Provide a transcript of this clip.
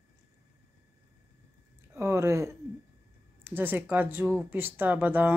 और जैसे काजू, पिस्ता, बादाम।